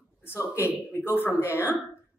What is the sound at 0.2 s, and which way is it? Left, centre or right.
A man's voice, left.